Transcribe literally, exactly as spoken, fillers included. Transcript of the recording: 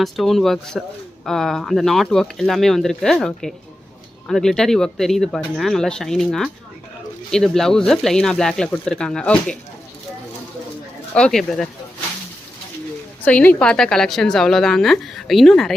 Stone works, அந்த not work எல்லாமே வந்திருக்கு. ஓகே, அந்த கிளிட்டரி ஒர்க் தெரியுது பாருங்கள், நல்லா ஷைனிங்காக. இது ப்ளவுஸு ப்ளைனாக பிளாக்ல கொடுத்துருக்காங்க. Okay okay brother. So இன்றைக்கி பார்த்த கலெக்ஷன்ஸ் அவ்வளோதாங்க. இன்னும் நிறைய.